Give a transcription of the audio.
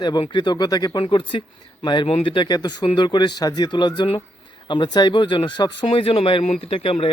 এবং কৃতজ্ঞতা জ্ঞাপন করছি মায়ের মন্দিরটাকে এত সুন্দর করে সাজিয়ে তোলার জন্য। আমরা চাইবো যেন সবসময় যেন মায়ের মন্দিরটাকে আমরা।